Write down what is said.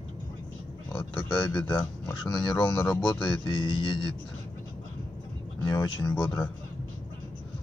Вот такая беда. Машина неровно работает и едет не очень бодро.